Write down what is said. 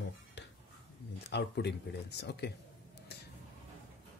Means output impedance. Okay.